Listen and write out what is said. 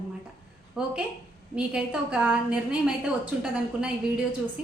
అనమాట. ఓకే, మీకైతే ఒక నిర్ణయం అయితే వచ్చి ఉంటుంది అనుకున్నా ఈ వీడియో చూసి.